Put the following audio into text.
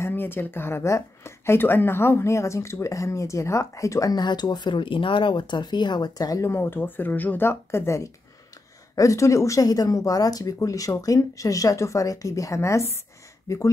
الأهمية ديال الكهرباء، حيث أنها، وهنا غادي نكتبوا الأهمية ديالها، حيث أنها توفر الإنارة والترفيه والتعلم وتوفر الجهد كذلك. عدت لأشاهد المباراة بكل شوق، شجعت فريقي بحماس بكل.